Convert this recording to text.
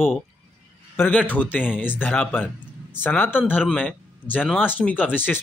वो प्रकट होते हैं इस धरा पर। सनातन धर्म में जन्माष्टमी का विशेष।